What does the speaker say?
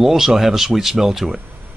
Also have a sweet smell to it.